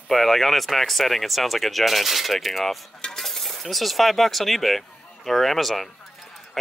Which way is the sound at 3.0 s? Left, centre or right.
Centre.